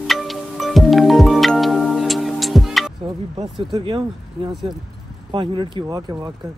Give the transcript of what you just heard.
तो अभी बस से उतर गया हूँ, यहाँ से अब 5 मिनट की वॉक है, वॉक।